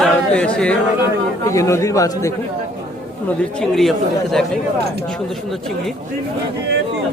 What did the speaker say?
আড়তে এসে এই যে নদীর মাছ দেখুন, নদীর চিংড়ি আপনাদেরকে দেখাই, সুন্দর সুন্দর চিংড়ি।